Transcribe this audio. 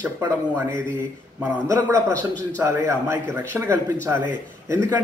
చెప్పడము అనేది మనం అందరం కూడా ప్రశంసించాలి, ఆ అమ్మాయికి రక్షణ కల్పించాలి. ఎందుకంటే